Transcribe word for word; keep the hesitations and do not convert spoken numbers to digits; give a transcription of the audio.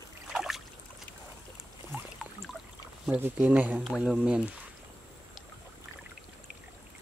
Meh kinih lalu min.